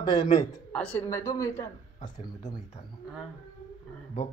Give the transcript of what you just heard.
באמת. אז שילמדו מאיתנו. אז תלמדו מאיתנו.